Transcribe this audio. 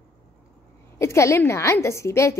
اتكلمنا عن تسريبات.